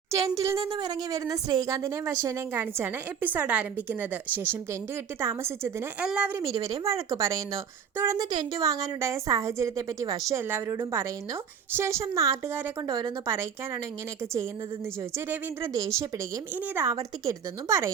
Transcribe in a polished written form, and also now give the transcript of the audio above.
ടെന്റിൽ നിന്നും ഇറങ്ങി വരുന്ന ശ്രീകാന്തിനെയും വർഷേനെയും കാണിച്ചാണ് എപ്പിസോഡ് ആരംഭിക്കുന്നത്. ശേഷം ടെന്റ് കെട്ടി താമസിച്ചതിന് എല്ലാവരും ഇരുവരെയും വഴക്ക് പറയുന്നു. തുടർന്ന് ടെന്റ് വാങ്ങാനുണ്ടായ സാഹചര്യത്തെപ്പറ്റി വർഷ എല്ലാവരോടും പറയുന്നു. ശേഷം നാട്ടുകാരെ കൊണ്ട് ഓരോന്ന് പറയിക്കാനാണോ ഇങ്ങനെയൊക്കെ ചെയ്യുന്നതെന്ന് ചോദിച്ച് രവീന്ദ്രൻ ദേഷ്യപ്പെടുകയും ഇനി ഇത് ആവർത്തിക്കരുതെന്നും പറയുന്നു.